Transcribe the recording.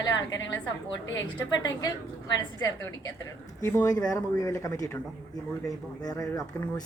ആൾക്കാർ ഞങ്ങളെ സപ്പോർട്ട് ചെയ്യുക. ഇഷ്ടപ്പെട്ടെങ്കിൽ മനസ്സിൽ ചേർത്ത് പിടിക്കുക, അത്രേ ഉള്ളൂ. ഈ മൂവി കഴിഞ്ഞ് വേറെ മൂവി വല്ല കമ്മിറ്റ് ചെയ്തിട്ടുണ്ടോ? ഈ മൂവി കഴിയുമ്പോൾ വേറെ ഒരു അപ്കമിങ് മൂവീസ്?